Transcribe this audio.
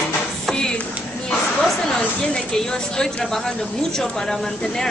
Sí, mi esposa no entiende que yo estoy trabajando mucho para mantener.